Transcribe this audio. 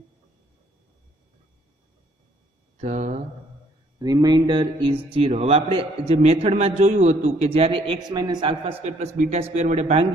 The remainder is 0. હવે આપણે જે મેથડમાં જોયું હતું કે જ્યારે x minus alpha square plus beta square વડે ભાંગીએ.